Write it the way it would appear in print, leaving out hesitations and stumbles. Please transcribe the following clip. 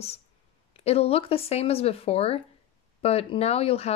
It'll look the same as before, but now you'll have